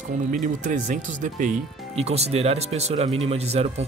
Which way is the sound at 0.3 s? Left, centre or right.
Right.